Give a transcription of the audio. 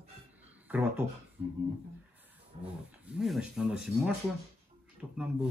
Кровоток. Вот. Ну и, значит, наносим масло, чтобы нам было.